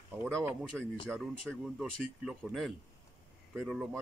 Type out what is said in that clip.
Ahora vamos a iniciar un segundo ciclo con él, pero lo más